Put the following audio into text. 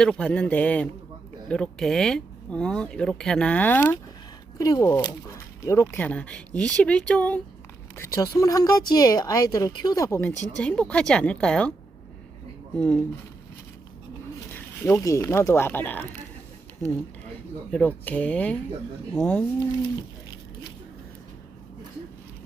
봤는데 요렇게 하나, 그리고 요렇게 하나, 21종. 그쵸. 21가지의 아이들을 키우다 보면 진짜 행복하지 않을까요? 여기 너도 와봐라. 요렇게.